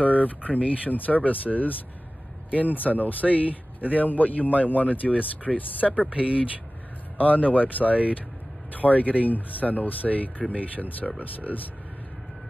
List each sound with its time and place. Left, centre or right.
0.0 s speech: left
5.5 s speech: centre
5.8 s speech: left
6.0 s speech: right
7.2 s speech: left